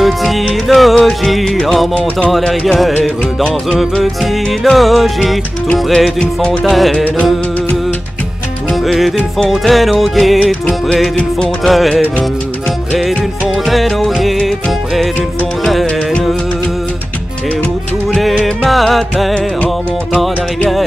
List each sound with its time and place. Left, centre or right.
0.0 s music: centre
3.4 s music: centre
4.0 s music: centre
6.1 s music: left
6.6 s music: centre
8.8 s music: centre
11.6 s music: centre
13.7 s music: centre
15.6 s music: centre
18.3 s music: centre